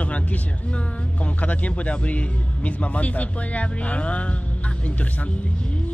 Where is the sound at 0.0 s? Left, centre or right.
Left.